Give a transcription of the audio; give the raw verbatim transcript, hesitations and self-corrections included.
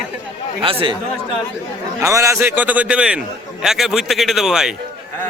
আছে আমার আছে, কত করে দেবেন? একে ভুইতে কেটে দেবো ভাই।